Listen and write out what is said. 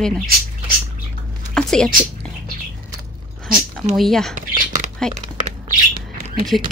れない。熱い熱い。はい、もういいや。はい。結